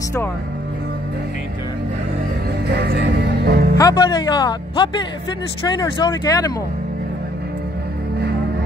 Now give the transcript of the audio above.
Star? Painter. How about a puppet, fitness trainer, exotic animal?